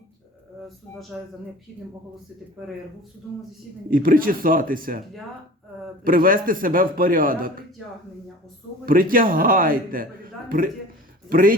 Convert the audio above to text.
Суд вважає за необхідним оголосити перерву в судовому засіданні І причесатися, для привести себе в порядок. Для притягнення особи Притягайте. до відповідальності.